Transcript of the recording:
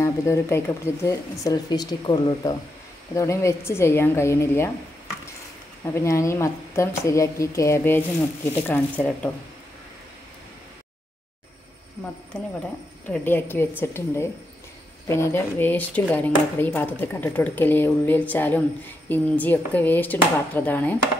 അപ്പോൾ ഇതൊരു കൈക്ക് പിടിച്ചിട്ട് സെൽഫി സ്റ്റിക്കുള്ളൂ കേട്ടോ. അതോടെയും വെച്ച് ചെയ്യാൻ കഴിയണില്ല. അപ്പോൾ ഞാൻ ഈ മത്തം ശരിയാക്കി കാബേജ് നോക്കിയിട്ട് കാണിച്ചു തരാം കേട്ടോ. മത്തനിവിടെ റെഡിയാക്കി വെച്ചിട്ടുണ്ട്. പിന്നെ ഇതിന്റെ വേസ്റ്റും കാര്യങ്ങളൊക്കെ ഈ പാത്രത്തിൽ കട്ടിട്ട് കൊടുക്കല്, ഉള്ളി വലിച്ചാലും ഇഞ്ചിയൊക്കെ വേസ്റ്റിന്റെ പാത്രം ഇതാണ്.